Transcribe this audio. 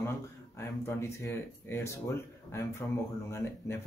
I am 23 years old. I am from Okhaldhunga, Nepal.